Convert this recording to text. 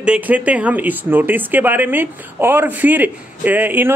देख लेते हैं हम इस नोटिस के बारे में और फिर।